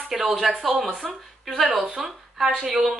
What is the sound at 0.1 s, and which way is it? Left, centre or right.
Speech, centre.